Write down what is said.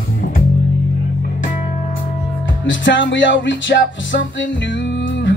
It's time we all reach out for something new.